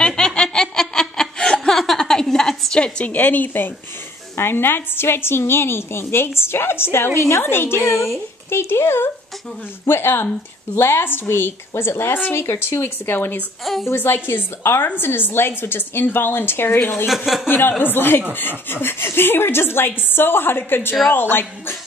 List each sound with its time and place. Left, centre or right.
0.0 s snicker: centre
1.8 s a sound: centre
3.1 s a woman's voice: left
4.4 s a woman's voice: left
17.1 s speech: centre
17.5 s a woman's voice: left